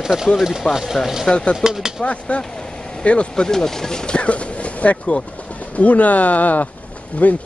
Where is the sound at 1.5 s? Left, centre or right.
Centre.